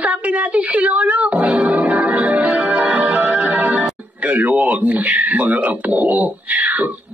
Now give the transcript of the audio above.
Kausapin natin si Lolo. Kayo ang mga apo ko.